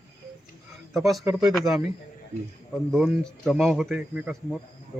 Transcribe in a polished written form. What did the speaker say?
तपास करतोय त्याचा आम्ही, पण दोन जमाव होते एकमेकासमोर.